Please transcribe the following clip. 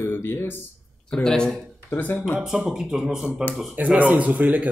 10, creo. 13. 13. Ah, pues son poquitos, no son tantos. Es más insufrible que